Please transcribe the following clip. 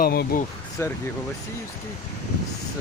Вами був Сергій Голосіївський з